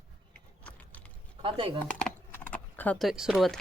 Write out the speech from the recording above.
खातोय का? खातोय, सुरुवात.